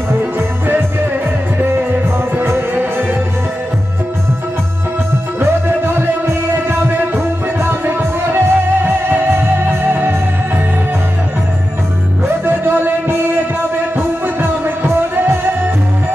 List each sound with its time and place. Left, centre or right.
2.7 s music: right
5.4 s music: right
12.4 s a sound: right
13.9 s music: right